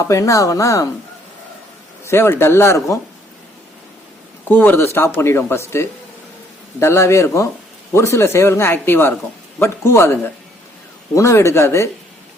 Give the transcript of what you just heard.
அப்போ என்ன ஆகும்னா, சேவல் டல்லாக இருக்கும், கூவுறதை ஸ்டாப் பண்ணிவிடும். ஃபஸ்ட்டு டல்லாகவே இருக்கும். ஒரு சில சேவலுங்க ஆக்டிவாக இருக்கும், பட் கூவாதுங்க, உணவு எடுக்காது.